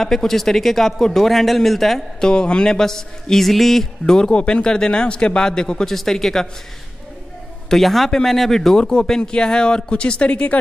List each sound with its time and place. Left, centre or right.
0.0 s speech: centre
2.1 s speech: centre
4.0 s speech: centre
7.7 s speech: centre; by 10.6 s left